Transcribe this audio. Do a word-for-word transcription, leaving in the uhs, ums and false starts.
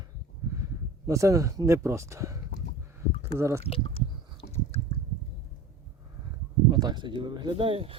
Но це не просто. Це зараз отак це діло виглядає.